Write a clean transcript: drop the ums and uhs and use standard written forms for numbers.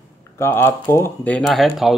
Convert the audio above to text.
का आपको देना है।